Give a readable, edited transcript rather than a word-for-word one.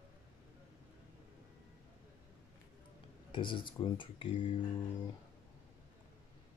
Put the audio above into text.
This is going to give you.